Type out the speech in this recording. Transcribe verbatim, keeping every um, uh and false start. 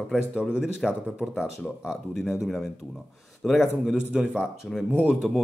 Prestito e obbligo di riscatto per portarselo ad Udine nel duemilaventuno. Dove ragazzi comunque in due stagioni fa, secondo me, molto molto